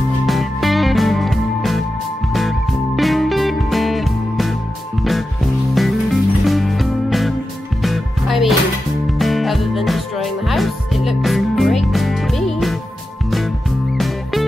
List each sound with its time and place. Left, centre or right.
0.3 s music: centre
3.0 s music: centre